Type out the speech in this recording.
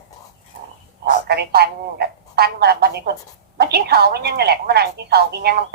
ก็ได้ฟันว่าบัดนี้เพิ่นมากินข้าวมันยังไงแหละมานั่งกินข้าวกินหยังนำ